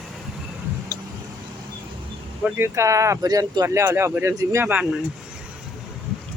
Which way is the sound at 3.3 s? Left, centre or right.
Right.